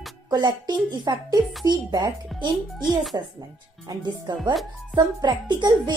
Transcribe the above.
collecting effective feedback in eAssessment and discover some practical